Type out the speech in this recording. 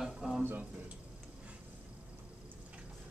Sounds good.